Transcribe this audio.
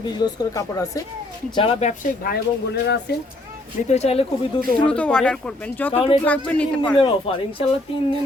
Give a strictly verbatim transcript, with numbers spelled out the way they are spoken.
বিশ গজ করে কাপড় আছে। যারা ব্যবসায়িক ভাই এবং বোনেরা আছেন, নিতে চাইলে খুবই দ্রুত দ্রুত অর্ডার করবেন, যতটুকু লাগবে নিতে পারবেন। তিন দিনের অফার ইনশাল্লাহ, তিন দিন।